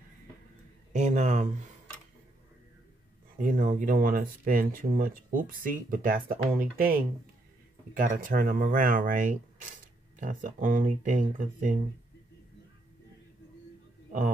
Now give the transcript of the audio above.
And, you know, you don't want to spend too much. Oopsie, but that's the only thing. You got to turn them around, right? That's the only thing, because then,